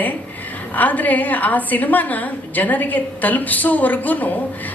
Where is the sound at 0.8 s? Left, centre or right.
Left.